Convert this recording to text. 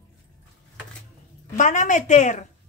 Van a meter.